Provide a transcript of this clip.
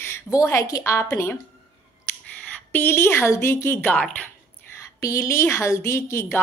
वो है कि आपने पीली हल्दी की गांठ, पीली हल्दी की गांठ।